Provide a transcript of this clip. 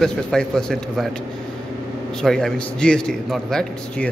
With 5% VAT. Sorry, I mean it's GST, not VAT, it's GST.